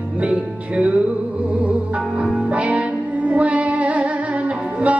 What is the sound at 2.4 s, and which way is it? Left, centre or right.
Music, right.